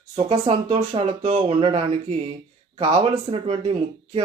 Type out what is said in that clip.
సుఖ సంతోషాలతో ఉండడానికి కావలసినటువంటి ముఖ్య.